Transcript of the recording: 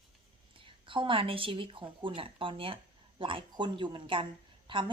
เข้ามาในชีวิตของคุณอะตอนนี้หลายคนอยู่เหมือนกันทำให้